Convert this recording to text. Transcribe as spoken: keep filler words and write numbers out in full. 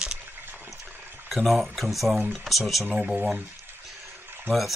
Cannot confound such a noble one. Let.